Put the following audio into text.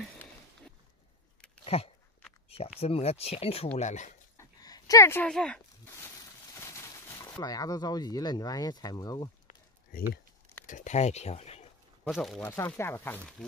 看，小真蘑全出来了。这儿。老牙都着急了，你这玩意采蘑菇，哎呀，这太漂亮了！我走，我上下边看看。